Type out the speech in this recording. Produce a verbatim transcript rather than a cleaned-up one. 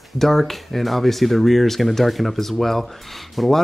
dark, and obviously the rear is gonna darken up as well. What a lot